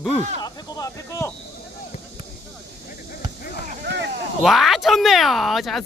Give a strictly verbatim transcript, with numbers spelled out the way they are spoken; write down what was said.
무. 앞에 거 봐, 앞에 거. 와, 좋네요. 자.